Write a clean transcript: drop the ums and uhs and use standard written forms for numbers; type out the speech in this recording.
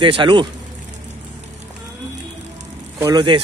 De salud. Con los de